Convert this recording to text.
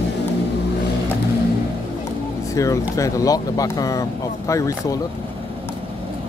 He's here trying to lock the back arm of Tyrese Holder.